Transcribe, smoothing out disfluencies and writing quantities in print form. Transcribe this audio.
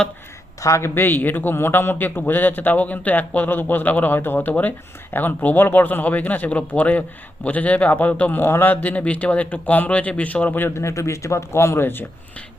থাকবেই, এটুকু মোটামুটি একটু বোঝা যাচ্ছে। তাও কিন্তু এক পশলা দু পশলা করে হয়তো হতে পারে। এখন প্রবল বর্ষণ হবে কিনা সেগুলো পরে বোঝা যাবে। আপাতত মহালয়ার দিনে বৃষ্টিপাত একটু কম রয়েছে, বিশ্বকর্মা পুজোর দিনে একটু বৃষ্টিপাত কম রয়েছে।